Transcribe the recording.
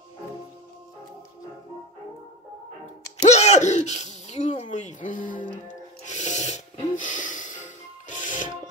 Ё-моё.